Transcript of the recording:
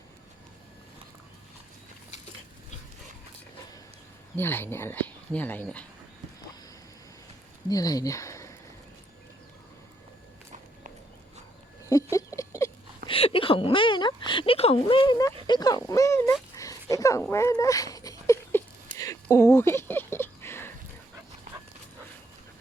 นี่อะไรเนี่ยอะไรนี่อะไรเนี่ย นี่อะไรเนี่ย นี่ของแม่นะ นี่ของแม่นะ นี่ของแม่นะ นี่ของแม่นะ โอ้ย